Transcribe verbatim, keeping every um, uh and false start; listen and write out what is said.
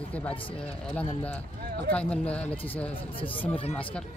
بعد إعلان القائمة التي ستستمر في المعسكر.